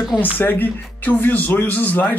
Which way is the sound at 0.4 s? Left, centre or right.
Left.